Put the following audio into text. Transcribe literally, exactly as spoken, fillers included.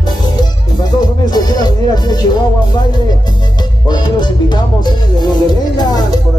Y para todos los amigos que quieran venir aquí a Chihuahua a un baile, por aquí los invitamos, eh, de donde vengan. Por